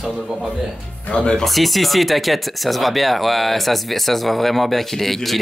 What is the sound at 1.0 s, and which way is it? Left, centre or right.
Speech, left.